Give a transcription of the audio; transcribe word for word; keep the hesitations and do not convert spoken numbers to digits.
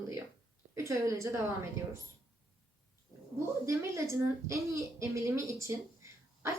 Üç ay öylece devam ediyoruz. Bu demir ilacının en iyi emilimi için aç.